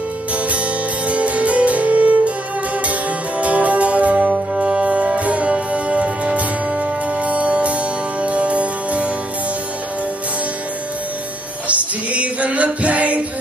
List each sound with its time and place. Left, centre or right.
0.3 s music: right
11.6 s music: right